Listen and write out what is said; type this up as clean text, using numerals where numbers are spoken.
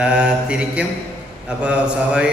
തിരിക്കും. അപ്പോൾ സ്വാഭാവിക.